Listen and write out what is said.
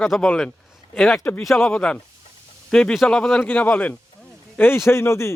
কথা বললেন, এর একটা বিশাল অবদান। এই বিশাল অবদান কিনা বলেন? এই সেই নদী।